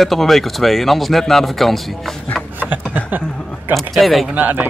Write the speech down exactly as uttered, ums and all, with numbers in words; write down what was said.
Op een week of twee en anders net na de vakantie. Kan ik even over nadenken.